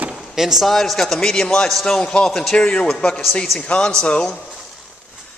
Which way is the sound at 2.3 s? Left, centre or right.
Centre.